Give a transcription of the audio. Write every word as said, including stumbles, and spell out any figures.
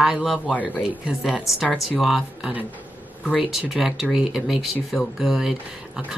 I love Watergate because that starts you off on a great trajectory. It makes you feel good. A